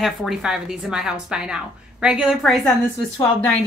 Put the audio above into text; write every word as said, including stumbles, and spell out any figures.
Have forty-five of these in my house by now. Regular price on this was twelve ninety.